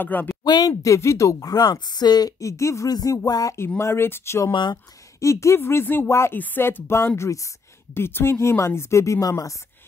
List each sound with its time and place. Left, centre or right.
0.0 s speech: left
0.6 s speech: left
0.9 s speech: left
1.4 s speech: left
2.5 s speech: left
2.9 s speech: left
3.5 s speech: left
6.0 s speech: left
6.3 s speech: left
7.2 s speech: left
7.9 s speech: left